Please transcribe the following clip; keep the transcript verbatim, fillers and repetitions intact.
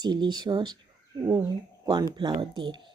Chilli sauce ও cornflour দিয়ে।